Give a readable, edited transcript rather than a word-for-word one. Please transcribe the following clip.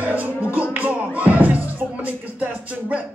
Well, good God, this is for my niggas that's doing rap.